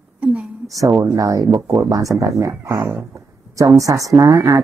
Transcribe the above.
សូន្យដោយបុគ្គលបានសម្រេចមគ្គផលចុងសាសនាអាច។